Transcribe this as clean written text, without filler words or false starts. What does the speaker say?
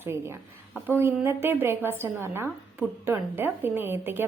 Video. അപ്പോൾ ഇന്നത്തെ breakfast എന്ന് പറഞ്ഞാൽ പുട്ടുണ്ട്, പിന്നെ ഏത്തയ്ക്ക.